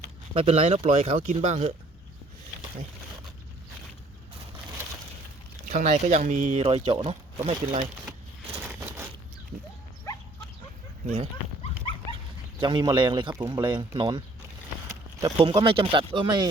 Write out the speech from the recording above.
ไม่เป็นไรนะปล่อยเขากินบ้างเถอะ ข้างในก็ยังมีรอยเจาะเนาะก็ไม่เป็นไร นี่ ยังมีแมลงเลยครับผมแมลงหนอน แต่ผมก็ไม่จำกัดไม่